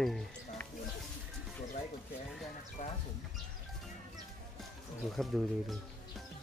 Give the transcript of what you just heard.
กดไลค์กดแชร์ให้ด้วยนะครับผม ดูครับดูดูดู